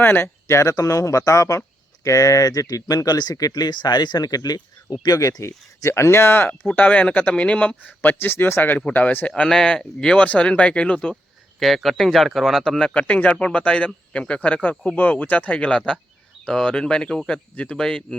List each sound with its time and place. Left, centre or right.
0.0 s speech: left
0.4 s speech: left; by 11.2 s centre
11.6 s speech: centre